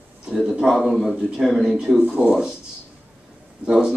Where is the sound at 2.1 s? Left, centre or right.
Centre.